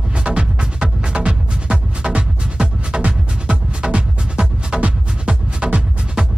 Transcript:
(no speech)